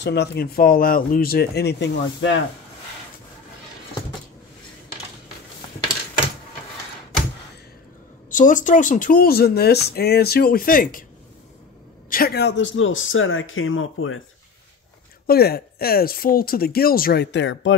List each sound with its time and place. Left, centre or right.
0.0 s speech: left
8.3 s speech: left
12.1 s speech: left
15.2 s speech: left